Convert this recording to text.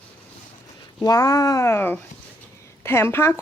ว้าว แถมผ้า